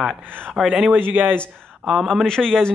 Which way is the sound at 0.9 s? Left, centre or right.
Right.